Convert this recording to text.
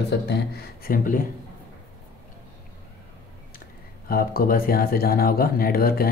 सकते हैं। सिंपली आपको बस यहाँ से जाना होगा नेटवर्क।